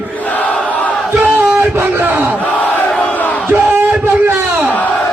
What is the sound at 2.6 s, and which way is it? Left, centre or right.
Crowd, left.